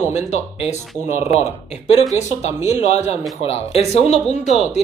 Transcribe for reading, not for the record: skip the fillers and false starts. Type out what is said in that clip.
Momento es un horror. Espero que eso también lo hayan mejorado. El segundo punto tiene